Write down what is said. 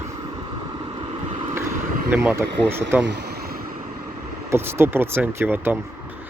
Нема такого, що там під 100%, а там.